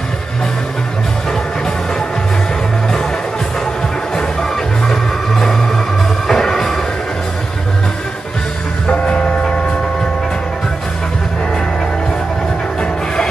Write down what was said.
(no speech)